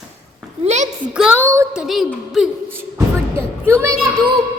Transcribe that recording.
Let's go to the beach for the humans to.